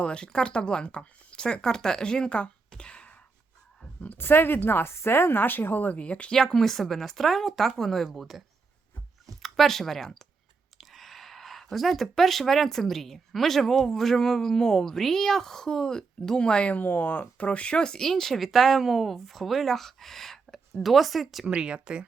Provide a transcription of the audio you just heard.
Залежить. Карта Бланка. Це карта жінка. Це від нас, це в нашій голові. Як ми себе настраємо, так воно і буде. Перший варіант. Ви знаєте, перший варіант — це мрії. Ми живемо в мріях, думаємо про щось інше, вітаємо в хвилях. Досить мріяти.